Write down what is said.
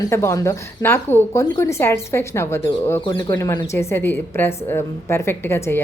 ఎంత బాగుందో. నాకు కొన్ని కొన్ని సాటిస్ఫాక్షన్ అవ్వదు, కొన్ని కొన్ని మనం చేసేది పర్ఫెక్ట్గా చేయాలి.